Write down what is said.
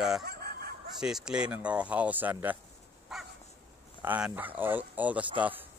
She's cleaning our house and all the stuff.